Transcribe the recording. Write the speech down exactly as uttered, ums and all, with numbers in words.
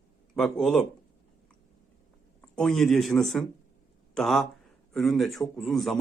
Bak oğlum, on yedi yaşındasın. Daha önünde çok uzun zaman.